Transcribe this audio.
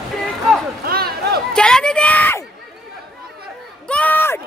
चलो दीदी, गुड।